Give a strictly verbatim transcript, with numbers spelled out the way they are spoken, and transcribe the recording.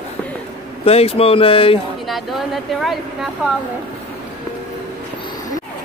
Thanks, Monet. You're not doing nothing right if you're not falling.